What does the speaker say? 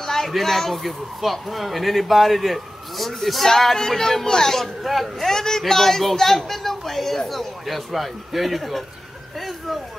And they're not gonna give a fuck. And anybody that is siding with them motherfucking crackers, they gonna go too. Step in the way is on. That's right. There you go. It's on.